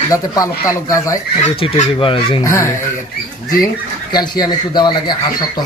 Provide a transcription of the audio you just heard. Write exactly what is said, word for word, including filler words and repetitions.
যাতে পালক টালক গাজায়। রুচি টুচি বাড়ে জিঙ্ক। হ্যাঁ, এই আর কি। জিঙ্ক ক্যালসিয়াম একটু দেওয়া লাগে, হাড় শক্ত।